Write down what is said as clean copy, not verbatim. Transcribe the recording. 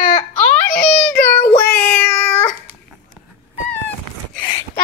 Underwear.